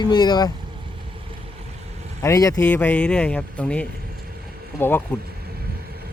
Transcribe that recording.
มือทำไม อันนี้จะเทไปเรื่อยครับ ตรงนี้ ก็บอกว่าขุด